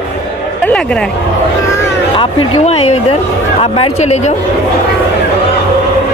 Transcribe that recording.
डर लग रहा है? आप फिर क्यों आए हो इधर? आप बाहर चले जाओ।